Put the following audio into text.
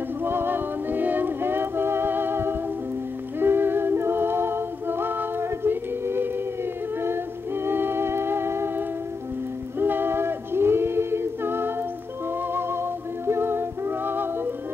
One in heaven who knows our deepest care. Let Jesus solve your problems.